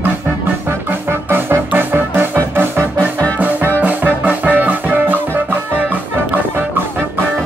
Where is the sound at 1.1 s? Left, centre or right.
Right.